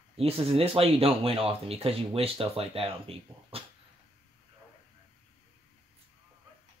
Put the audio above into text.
Useless, and this is why you don't win often, because you wish stuff like that on people.